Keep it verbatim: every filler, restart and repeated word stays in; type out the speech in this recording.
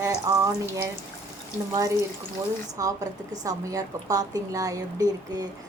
Onion இந்த மாதிரி இருக்கும்போது சாப்பிட்றதுக்கு செம்மையாக இருக்கும். பார்த்தீங்களா எப்படி இருக்குது?